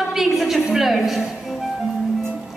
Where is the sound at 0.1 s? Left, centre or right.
Centre.